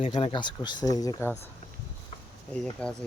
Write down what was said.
এখানে কাজ করছে, এই যে কাজ, এই যে কাজ।